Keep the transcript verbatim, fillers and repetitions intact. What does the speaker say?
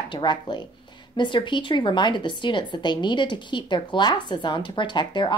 Directly. Mister Petrie reminded the students that they needed to keep their glasses on to protect their